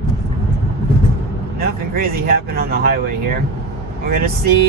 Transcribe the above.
Nothing crazy happened on the highway here. We're gonna see